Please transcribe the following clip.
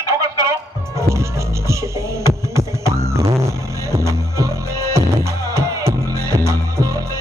Focus करो। Shebang Music.